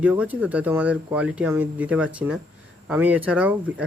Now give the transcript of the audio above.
Video করছি তো, তাই তোমাদের কোয়ালিটি আমি দিতে পারছি না। আমি এছাড়াও।